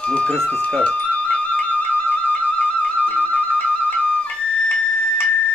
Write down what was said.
Nu crezi cã scad?